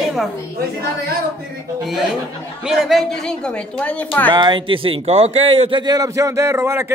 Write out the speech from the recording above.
Sí. Mire, 25, ve, 25. 25, ok, usted tiene la opción de robar aquel.